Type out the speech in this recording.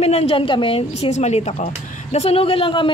Nandyan kami since maliit ako. Nasunugan lang kami.